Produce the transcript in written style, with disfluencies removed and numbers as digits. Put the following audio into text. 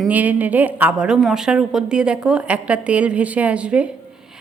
নেড়ে নেড়ে আবারও মশলার উপর দিয়ে দেখো একটা তেল ভেসে আসবে।